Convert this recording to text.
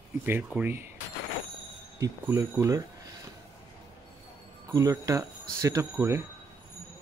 বের করি deep কুলারটা set up করে।